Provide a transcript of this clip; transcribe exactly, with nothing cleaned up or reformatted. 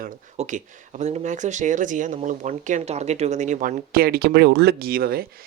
Okay, അപ്പോൾ നിങ്ങൾ maximum share ചെയ്യുക. നമ്മൾ വൺ കെ ആണ് ടാർഗറ്റ് വെക്കുന്നത്. ഇനി വൺ കെ അടിക്കുമ്പോഴേ ഉള്ളൂ ഗീവ് അവേ.